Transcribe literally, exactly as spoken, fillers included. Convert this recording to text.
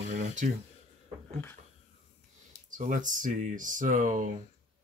Right now too. So let's see. So.